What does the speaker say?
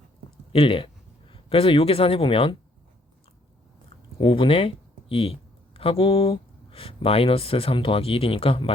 1, 1. 그래서 요 계산해보면 5분의 2 하고 마이너스 3 더하기 1이니까.